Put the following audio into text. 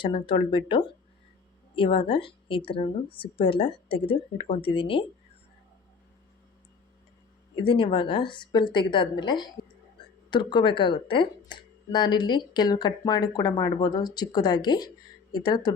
ಚೆನ್ನಾಗಿ ತೊಳೆದ್ಬಿಟ್ಟು ಇವಾಗ ಈ ಥರನು ಸಿಪ್ಪೆ ಎಲ್ಲ ತೆಗೆದು ಇಟ್ಕೊತಿದ್ದೀನಿ. ಇದನ್ನ ಇವಾಗ ಸಿಪ್ಪೆಲ್ಲ ತೆಗೆದಾದ್ಮೇಲೆ ತುರ್ಕೋಬೇಕಾಗುತ್ತೆ. ನಾನಿಲ್ಲಿ ಕೆಲವು ಕಟ್ ಮಾಡಿ ಕೂಡ ಮಾಡ್ಬೋದು ಚಿಕ್ಕದಾಗಿ ಈ ಥರ.